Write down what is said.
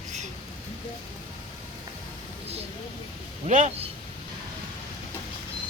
Udah.